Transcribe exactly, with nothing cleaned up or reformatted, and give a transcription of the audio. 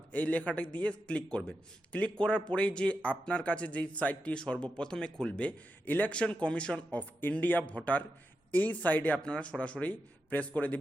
এই লেখাটা দিয়ে ক্লিক করবেন। ক্লিক করার পরেই যে আপনার কাছে যেই সাইটটি সর্বপ্রথমে খুলবে, Election Commission of India voter, এই সাইটে আপনারা সরাসরি প্রেস করে দিবেন।